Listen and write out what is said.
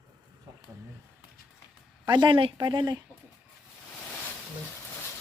ไปได้เลย ไปได้เลย